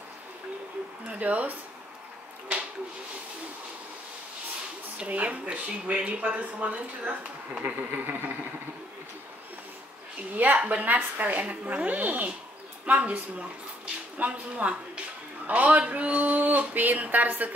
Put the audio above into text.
Noodles. Shrimp. Adică și Gwenny poate să mănânce de asta? Iya, benar sekali anak mami. Mam jo semua. Mam semua. Aduh, pintar sekali.